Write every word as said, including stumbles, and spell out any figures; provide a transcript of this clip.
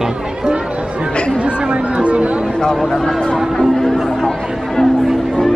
It just reminds me of something.